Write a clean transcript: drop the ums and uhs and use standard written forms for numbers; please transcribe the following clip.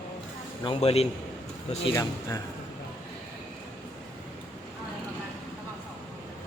น้องเบอร์ลิน ตัวสีดำ